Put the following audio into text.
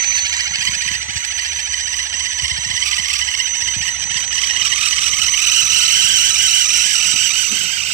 (no speech)